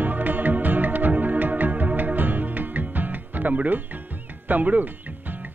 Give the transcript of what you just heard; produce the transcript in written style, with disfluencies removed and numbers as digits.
తమ్ముడు తమ్ముడు.